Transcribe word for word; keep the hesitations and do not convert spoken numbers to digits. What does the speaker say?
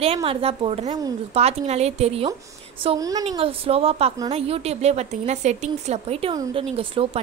மாதிரி தான் போடுறேன், உங்களுக்கு பார்த்தீங்கனாலே தெரியும். ஸோ இன்னும் நீங்கள் ஸ்லோவாக பார்க்கணுன்னா யூடியூப்லேயே பார்த்தீங்கன்னா செட்டிங்ஸில் போயிட்டு இன்னும் நீங்கள் ஸ்லோ பண்ணி.